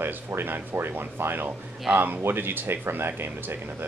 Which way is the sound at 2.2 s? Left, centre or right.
Right.